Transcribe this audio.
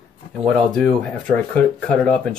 And what I'll do after I cut it up and